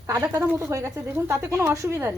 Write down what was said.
কাদা কাদা মতো হয়ে গেছে দেখুন, তাতে কোনো অসুবিধা নেই।